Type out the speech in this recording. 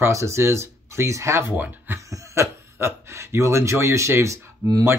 Process is, please have one. You will enjoy your shaves much.